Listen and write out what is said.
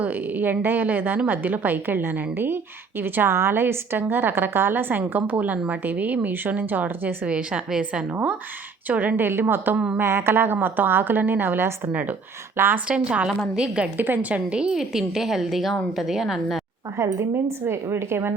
ఎండయ్యో లేదా అని మధ్యలో పైకి వెళ్ళానండి. ఇవి చాలా ఇష్టంగా రకరకాల శంఖం పూలు అనమాట. ఇవి మీషో నుంచి ఆర్డర్ చేసి వేశాను. చూడండి, వెళ్ళి మొత్తం మేకలాగా మొత్తం ఆకులన్నీ నవిలేస్తున్నాడు. లాస్ట్ టైం చాలామంది గడ్డి పెంచండి, తింటే హెల్తీగా ఉంటుంది అని అన్నారు. హెల్తీ మీన్స్ వీడికి ఏమైనా.